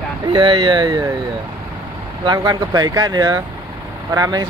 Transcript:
Iya. Melakukan kebaikan ya. Ora mung.